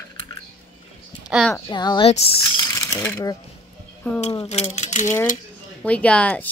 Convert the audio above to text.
I don't know, it's over here. We got